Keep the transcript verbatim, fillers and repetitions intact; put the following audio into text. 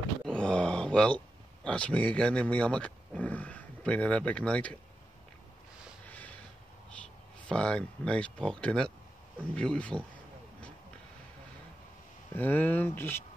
Oh, well, that's me again in my hammock. Been an epic night. Fine, nice pork dinner. Beautiful. And just